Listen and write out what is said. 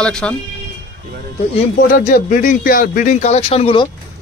Collection. তো imported যে breeding pair, breeding কালেকশনগুলো।